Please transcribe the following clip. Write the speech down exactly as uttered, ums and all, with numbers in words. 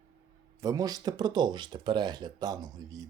Ви можете продовжити перегляд даного відео.